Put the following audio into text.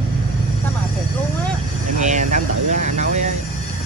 Sao mà thiệt luôn á. Em nghe anh thám tử á, anh nói á.